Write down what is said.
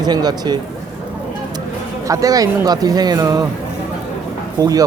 인생같이 다 때가 있는 것 같아, 인생에는. 고기가.